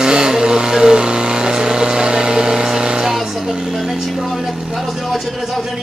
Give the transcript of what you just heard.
Dopředu, tak si nepočkáme, jaký to byl výsledný čas, a to vidíme menší problémy na rozdělovače, ten je zavřený.